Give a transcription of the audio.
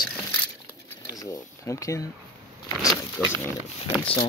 There's a little pumpkin. Looks like goes a little pencil.